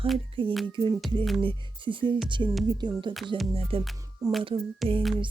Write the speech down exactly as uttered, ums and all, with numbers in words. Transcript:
Harika yeni görüntülerini sizler için videomda düzenledim. Umarım beğenirsiniz.